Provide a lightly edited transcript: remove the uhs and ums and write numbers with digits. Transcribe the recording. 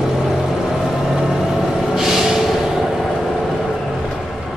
(no speech)